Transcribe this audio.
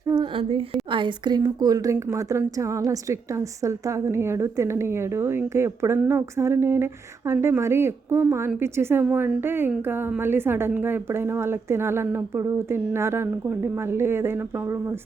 అది ice cream, cool drink మాత్రం చాలా స్ట్రిక్ట్, అస్సలు తాగనీయడు, తిననీయడు. ఇంకా ఎప్పుడన్నా ఒకసారి నేనే అంటే మరీ ఎక్కువ మానిపించేసాము అంటే ఇంకా మళ్ళీ సడన్గా ఎప్పుడైనా వాళ్ళకి తినాలన్నప్పుడు తిన్నారనుకోండి, మళ్ళీ ఏదైనా ప్రాబ్లం వస్తుంది.